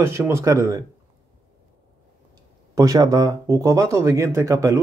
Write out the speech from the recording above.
Muskaryny. Posiada łukowato wygięty kapelusz.